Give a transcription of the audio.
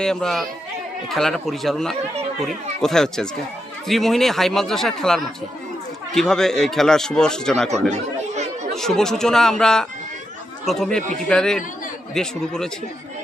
আমরা এই খেলাটা পরিচালনা করি। কোথায় হচ্ছে আজকে? ত্রিমোহিনী হাই মাদ্রাসার খেলার মাঠে। কিভাবে এই খেলার শুভ সূচনা করলেন? শুভ সূচনা আমরা প্রথমে পিটি প্যারেড দিয়ে শুরু করেছি।